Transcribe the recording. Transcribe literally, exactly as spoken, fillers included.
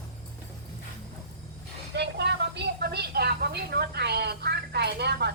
เด็กแค่บ่มีบ่มีแอบบ่มีโน้ตให้ทางไก่แน่บ่